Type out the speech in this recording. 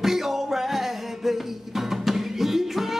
Be alright, baby. If you try.